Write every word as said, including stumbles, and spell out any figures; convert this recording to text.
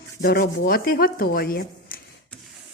До роботи готові.